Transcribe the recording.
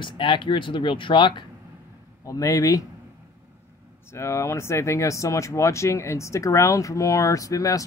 Accurate to the real truck. Well, maybe. So I want to say thank you guys so much for watching, and stick around for more Spin Master.